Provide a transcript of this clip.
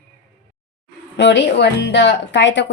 ನೋಡಿ, ಒಂದು ಕಾಯ್ತಾ.